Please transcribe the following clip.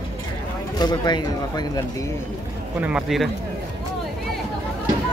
Quay quay quay và quay gần gần tí. Con này mặt gì đây?